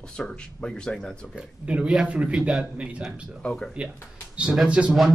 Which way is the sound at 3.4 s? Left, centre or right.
Centre.